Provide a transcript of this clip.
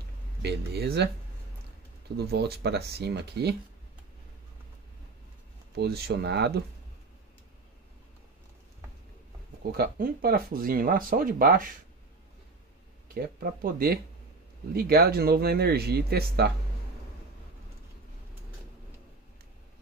Beleza. Tudo volta para cima aqui. Posicionado. Vou colocar um parafusinho lá, só o de baixo, que é para poder ligar de novo na energia e testar.